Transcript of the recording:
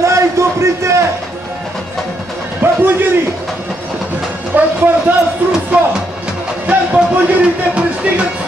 Най-добрите бабугери от квартал Струмско. Те бабугерите пристигат.